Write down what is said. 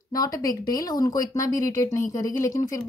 Not a big deal, उनको इतना भी इरिटेट नहीं करेगी, लेकिन फिर।